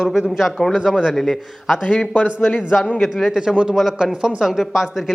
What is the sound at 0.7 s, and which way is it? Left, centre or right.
Speech, centre.